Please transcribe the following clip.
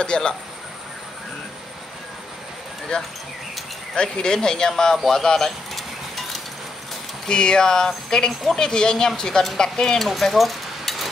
Tiện lợi. Thấy chưa? Đấy, khi đến thì anh em bỏ ra đánh. Thì cái đánh cút ấy thì anh em chỉ cần đặt cái nụt này thôi.